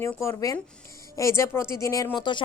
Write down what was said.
করবেন। এই যে প্রতিদিনের মতো।